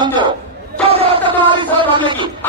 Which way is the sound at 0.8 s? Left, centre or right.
Centre.